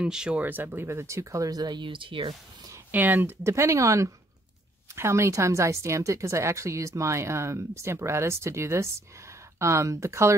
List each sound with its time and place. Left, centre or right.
0.0 s speech: centre
0.4 s a woman's voice: right
2.9 s a woman's voice: right